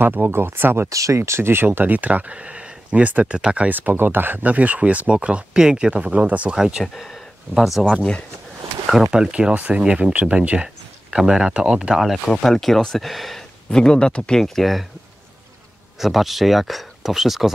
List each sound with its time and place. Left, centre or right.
0.0 s speech: right
0.8 s speech: right
3.6 s speech: right
6.5 s speech: centre
6.8 s speech: centre
7.8 s speech: centre
9.0 s speech: centre
11.9 s speech: centre
13.7 s speech: centre
14.4 s speech: centre
16.0 s speech: centre